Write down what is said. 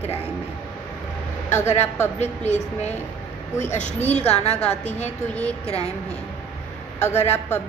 Crime है। अगर आप पब्लिक प्लेस में कोई अश्लील गाना गाते हैं तो ये एक क्राइम है। अगर आप।